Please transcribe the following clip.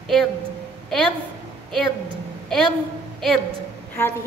إض إض إض إض إض. هذه.